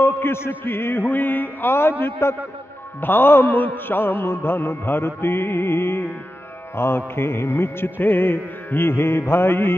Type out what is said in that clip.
किसकी हुई आज तक धाम चाम धन धरती। आंखें मिचते ही है भाई।